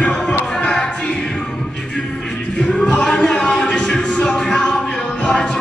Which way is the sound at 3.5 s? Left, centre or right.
Left.